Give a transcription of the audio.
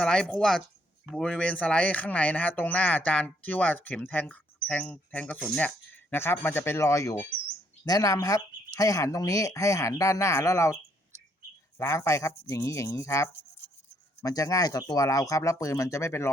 ไลด์เพราะว่าบริเวณสไลด์ข้างในนะฮะตรงหน้าจานที่ว่าเข็มแทงกระสุนเนี่ยนะครับ มันจะเป็นรอยอยู่ แนะนำครับให้หันตรงนี้ให้หันด้านหน้าแล้วเรา ล้างไปครับ อย่างนี้อย่างนี้ครับ มันจะง่ายต่อตัวเราครับ แล้วปืนมันจะไม่เป็นรอย